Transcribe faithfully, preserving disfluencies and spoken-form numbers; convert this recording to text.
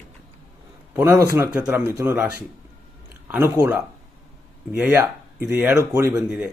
ಪುನರ್ವಸು ನಕ್ಷತ್ರ, ಮಿಥುನ ರಾಶಿ. ಅನುಕೂಲ, ವ್ಯಯ ಇದು ಎರಡು ಕೂಡಿ ಬಂದಿದೆ.